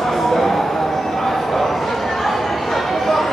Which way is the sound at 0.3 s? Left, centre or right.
Centre.